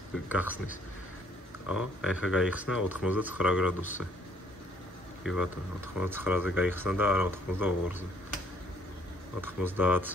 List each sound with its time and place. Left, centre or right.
0.3 s speech: centre
5.2 s speech: centre
9.4 s speech: centre